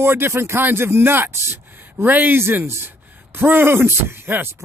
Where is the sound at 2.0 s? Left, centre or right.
Right.